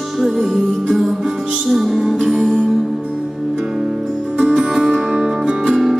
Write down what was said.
Break up soon came.